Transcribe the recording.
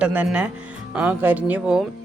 തന്നെ കരിഞ്ഞു പോവും.